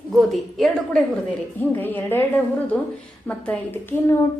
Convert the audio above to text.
ಗೋಧಿ ಎರಡು ಕೂಡ ಹುರಿದೆ ರೀ. ಹಿಂಗೆ ಎರಡೆರಡು ಹುರಿದು ಮತ್ತು ಇದಕ್ಕೇನು.